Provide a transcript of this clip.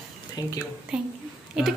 Thank you. Thank you. এইটো।